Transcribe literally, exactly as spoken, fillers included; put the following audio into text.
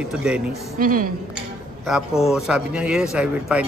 Tito Dennis. Mhm. Tapos sabi niya, "Yes, I will find"